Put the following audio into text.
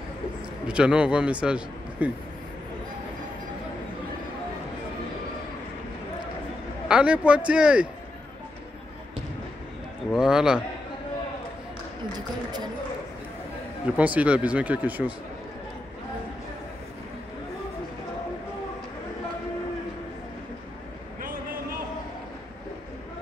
Luciano envoie un message. Allez, Poitiers! Voilà. Il dit quoi, Luciano? Je pense qu'il a besoin de quelque chose.